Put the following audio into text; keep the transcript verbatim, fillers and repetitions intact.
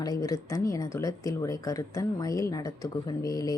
விருத்தன் எனதுளத்தில் உறை கருத்தன் மயில் நடத்துகுகன் வேலே.